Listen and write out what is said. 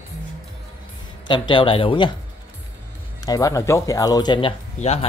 Tem treo đầy đủ nha. Hay bác nào chốt thì alo cho em nha. Giá.